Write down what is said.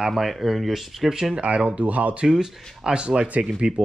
I might earn your subscription. I don't do how-tos. I just like taking people